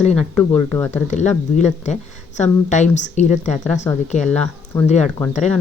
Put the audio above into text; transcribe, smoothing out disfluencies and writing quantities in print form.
Nut Bolt ಆ ಥರದ್ದೆಲ್ಲ ಬೀಳುತ್ತೆ, ಸಮ್ ಟೈಮ್ಸ್ ಇರುತ್ತೆ ಆ ಥರ. ಸೊ ಅದಕ್ಕೆ ಎಲ್ಲ ಒಂದ್ರಿ ಆಡ್ಕೊತಾರೆ. ನಾನು.